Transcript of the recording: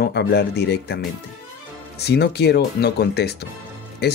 Hablar directamente. Si no quiero, no contesto.